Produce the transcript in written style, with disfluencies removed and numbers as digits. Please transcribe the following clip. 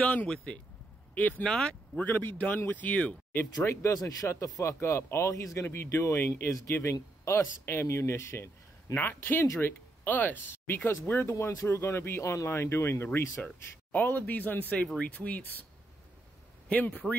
Done with it. If not, we're going to be done with you. If Drake doesn't shut the fuck up, all he's going to be doing is giving us ammunition. Not Kendrick, us. Because we're the ones who are going to be online doing the research. All of these unsavory tweets, him